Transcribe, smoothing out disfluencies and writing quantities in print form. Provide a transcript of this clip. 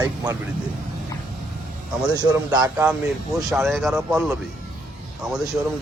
Bike মার্বিডিতে। আমাদের showroom Dhaka Mirpur 11.5 Pallavi. আমাদের showroom.